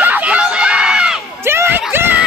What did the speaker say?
Doing good!